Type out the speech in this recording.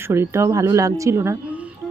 শরীরটাও ভালো লাগছিল না।